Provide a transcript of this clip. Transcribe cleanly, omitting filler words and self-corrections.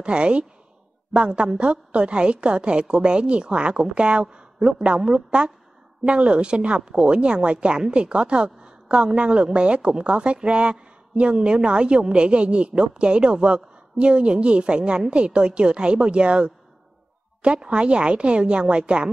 Thể. Bằng tâm thức, tôi thấy cơ thể của bé nhiệt hỏa cũng cao, lúc đóng lúc tắt. Năng lượng sinh học của nhà ngoại cảm thì có thật, còn năng lượng bé cũng có phát ra. Nhưng nếu nói dùng để gây nhiệt đốt cháy đồ vật, như những gì phản ánh thì tôi chưa thấy bao giờ. Cách hóa giải theo nhà ngoại cảm.